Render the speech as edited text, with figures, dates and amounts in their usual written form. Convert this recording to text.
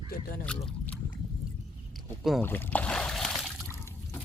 കയറ്റാനേ ഉള്ളൂ. കൊക്ക് നോക്ക്.